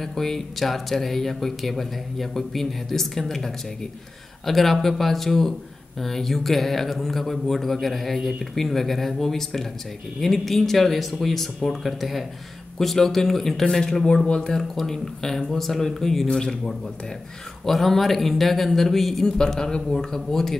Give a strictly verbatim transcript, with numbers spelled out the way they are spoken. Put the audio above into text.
कोई चार्जर है या कोई केबल है या कोई पिन है तो इसके अंदर लग जाएगी। अगर आपके पास जो यूके है, अगर उनका कोई बोर्ड वगैरह है या फिर पिन वगैरह है, वो भी इस पर लग जाएगी। यानी तीन चार देशों को ये सपोर्ट करते हैं। कुछ लोग तो इनको इंटरनेशनल बोर्ड बोलते हैं और कौन इन, बहुत सारे लोग इनको यूनिवर्सल बोर्ड बोलते हैं। और हमारे इंडिया के अंदर भी इन प्रकार के बोर्ड का बहुत ही।